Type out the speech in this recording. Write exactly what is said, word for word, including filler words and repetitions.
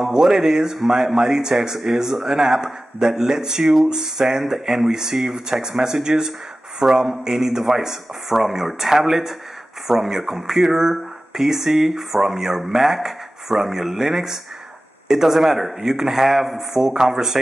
What it is, My, MightyText is an app that lets you send and receive text messages from any device, from your tablet, from your computer, P C, from your Mac, from your Linux. It doesn't matter. You can have full conversation.